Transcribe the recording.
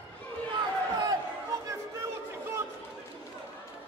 Mówię z tyłu ci chodź!